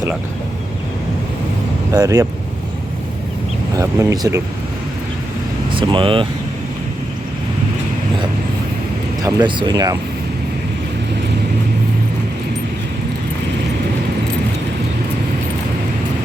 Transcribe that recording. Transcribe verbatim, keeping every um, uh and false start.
สลัก ได้เรียบ นะครับไม่มีสะดุด เสมอ นะครับ ทำได้สวยงาม